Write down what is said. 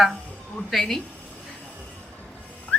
పూర్తయినాయి.